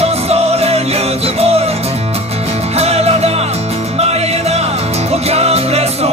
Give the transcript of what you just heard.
Staden Göteborg, Härlanda, Majorna och Gamlestan.